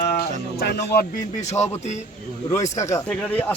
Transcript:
4 নম্বর বিএনপির সভাপতি রইস কাকা, সেক্রেটারি।